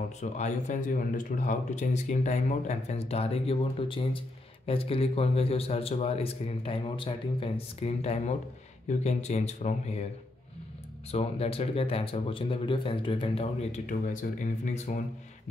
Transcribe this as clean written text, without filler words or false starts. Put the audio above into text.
So I hope friends you understood how to change screen timeout, and friends direct you want to change, guys click on guys your search bar screen timeout setting, friends screen timeout you can change from here. So that's it guys, thanks for watching the video. Friends, do have doubt related to guys your Infinix phone,